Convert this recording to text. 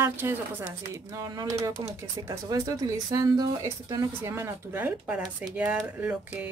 Parches o cosas así. No le veo como que ese caso. Voy a estar utilizando este tono que se llama Natural para sellar lo que